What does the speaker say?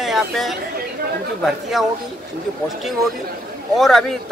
यहाँ पे उनकी भर्तियाँ होगी, उनकी पोस्टिंग होगी और अभी।